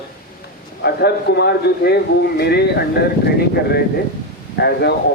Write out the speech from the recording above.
अथर्व कुमार जो थे वो मेरे अंडर ट्रेनिंग कर रहे थे एज अ।